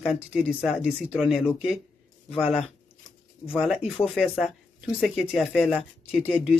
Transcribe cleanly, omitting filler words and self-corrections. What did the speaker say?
Quantité de ça, de citronnelle, ok? Voilà. Voilà, il faut faire ça. Tout ce que tu as fait là, tu étais deux.